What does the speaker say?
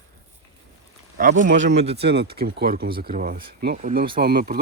Або може медицина таким корком закривалася. Ну, одним словом, ми продовжуємо.